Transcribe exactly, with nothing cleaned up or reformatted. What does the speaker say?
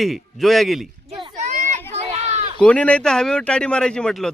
जोया गेली. कोणी नाही तर हवेवर टाळी मारायची म्हटलं.